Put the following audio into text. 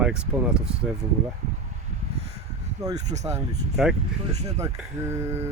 Eksponatów tutaj w ogóle? No już przestałem liczyć. Tak? To już nie tak.